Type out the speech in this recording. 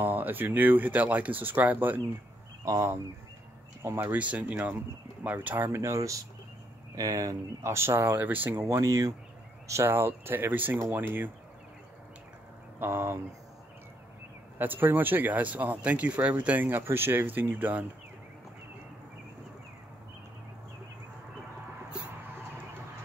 If you're new, hit that like and subscribe button on my recent, you know, my retirement notice. And I'll shout out every single one of you. Shout out to every single one of you. That's pretty much it, guys. Thank you for everything. I appreciate everything you've done.